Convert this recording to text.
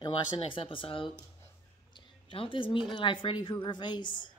And watch the next episode. Don't this meat look like Freddy Krueger face?